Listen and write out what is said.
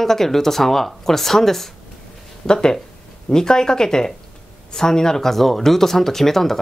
3× ルート3はこれ3です。だって2回かけて3になる数をルート3と決めたんだか